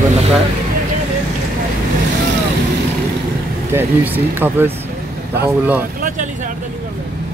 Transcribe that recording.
On the back. Get new seat covers, the whole lot.